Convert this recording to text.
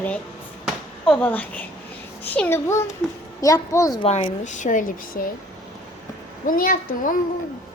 Evet. Obalak. Şimdi bu yapboz varmış. Şöyle bir şey. Bunu yaptım ama bu